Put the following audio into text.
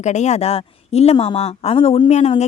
கிடையாதா? இல்ல மாமா, அவங்க உண்மையானவங்க.